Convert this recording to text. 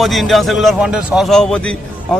Indian secular ফ্রন্টের সহসভাপতি।